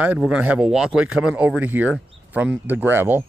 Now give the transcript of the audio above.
We're going to have a walkway coming over to here from the gravel.